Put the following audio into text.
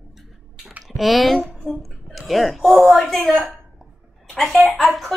And yeah. Oh, I think I could.